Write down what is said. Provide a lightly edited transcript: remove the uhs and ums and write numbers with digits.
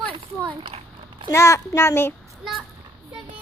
Wants one. No, not me. Not.